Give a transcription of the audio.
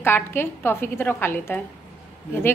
काट के टॉफ़ी की तरह खा लेता है। ये देख।